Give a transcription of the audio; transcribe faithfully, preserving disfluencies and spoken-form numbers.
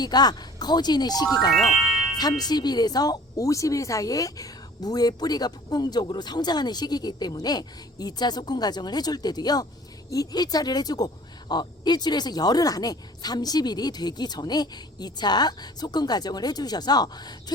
가 커지는 시기가요, 삼십 일에서 오십 일 사이에 무의 뿌리가 폭풍적으로 성장하는 시기이기 때문에 이 차 속근 과정을 해줄 때도요, 이 일 차를 해주고 어, 일주일에서 열흘 안에 삼십 일이 되기 전에 이 차 속근 과정을 해주셔서.